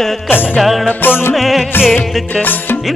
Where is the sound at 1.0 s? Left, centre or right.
Left.